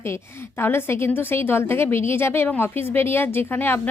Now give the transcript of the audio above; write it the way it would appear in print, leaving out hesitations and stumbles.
তাহলে সে কিন্তু সেই দল থেকে বেরিয়ে যাবে এবং অফিস বেরিয়ার যেখানে আপনার।